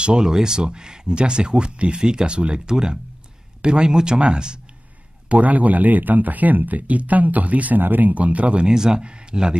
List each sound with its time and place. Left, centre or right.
0.0 s speech: centre
5.3 s speech: right
7.8 s speech: right
8.6 s speech: centre